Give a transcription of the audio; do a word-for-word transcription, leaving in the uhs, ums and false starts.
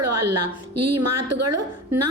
ಅಲ್ಲ. ಈ ಮಾತುಗಳು.